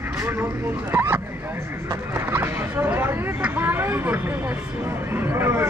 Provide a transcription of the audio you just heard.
তো ভালোই দেখতে পাচ্ছি।